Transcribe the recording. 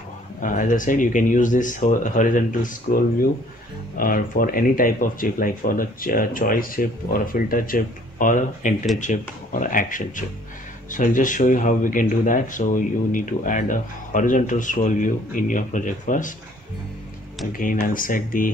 As I said, you can use this horizontal scroll view for any type of chip, like for the choice chip or a filter chip or an entry chip or an action chip. So I'll just show you how we can do that. So you need to add a horizontal scroll view in your project first. Again, I'll set the